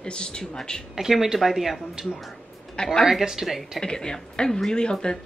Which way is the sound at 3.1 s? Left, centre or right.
Centre.